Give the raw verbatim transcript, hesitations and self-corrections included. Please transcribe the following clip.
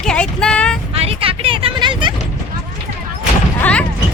आहेत ना. अरे, काकडे आहेत म्हणाल तर. हा?